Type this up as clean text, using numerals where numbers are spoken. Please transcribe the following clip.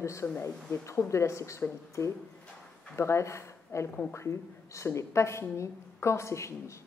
De sommeil, des troubles de la sexualité. Bref, elle conclut, ce n'est pas fini quand c'est fini.